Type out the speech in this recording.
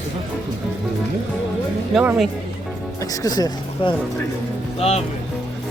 No, Army. Excuseer, pardon. صافي.